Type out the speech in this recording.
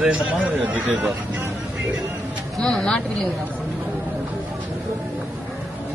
Details. No, not village.